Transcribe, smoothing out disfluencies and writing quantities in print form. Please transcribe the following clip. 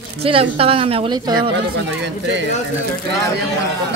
Sí, le gustaban a mi abuelito. Me acuerdo cuando yo entré en la doctrina había un montón.